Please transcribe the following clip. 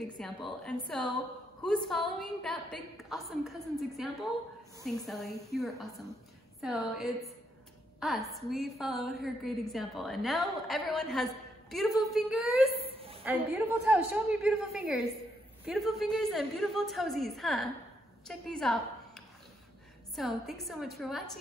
Example. And so who's following that big awesome cousin's example? Thanks, Ellie. You are awesome. So it's us. We followed her great example. And now everyone has beautiful fingers and beautiful toes. Show me your beautiful fingers. Beautiful fingers and beautiful toesies, huh? Check these out. So thanks so much for watching.